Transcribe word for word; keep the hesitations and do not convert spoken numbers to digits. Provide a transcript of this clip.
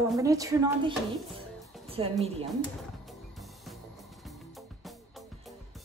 I'm gonna turn on the heat to medium.